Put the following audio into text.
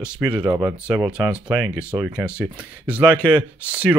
speed it up and several times playing it, so you can see it's like a 0.